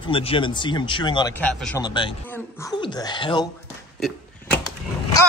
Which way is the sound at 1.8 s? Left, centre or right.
Centre.